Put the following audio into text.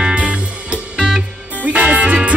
We gotta stick.